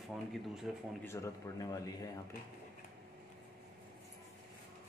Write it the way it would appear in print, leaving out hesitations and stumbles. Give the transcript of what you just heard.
Phone की दूसरे phone की ज़रूरत पड़ने वाली है यहाँ पे।